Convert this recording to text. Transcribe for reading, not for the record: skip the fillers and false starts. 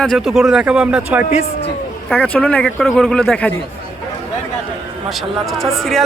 যেহেতু গরু দেখাবো আমরা 6 পিস। কাকা চলুন এক এক করে গরুগুলো দেখাই দিই। মাশাআল্লাহ চাচা, সিরিয়াল।